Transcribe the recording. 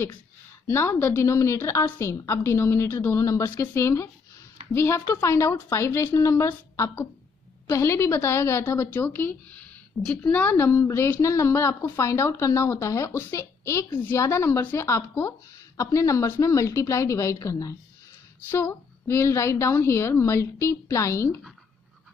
6. Now the denominator are same. अब denominator दोनों numbers के सेम है। We have to find out 5 rational numbers. आपको पहले भी बताया गया था बच्चों कि जितना रेशनल नंबर आपको फाइंड आउट करना होता है उससे एक ज़्यादा नंबर से आपको अपने नंबर्स में मल्टीप्लाई डिवाइड करना है। So we will write down here multiplying.